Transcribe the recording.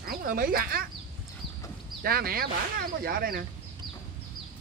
Ổng người Mỹ cả. Cha mẹ bển có vợ đây nè.